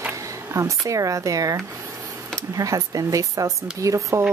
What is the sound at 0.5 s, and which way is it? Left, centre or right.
Speech, right.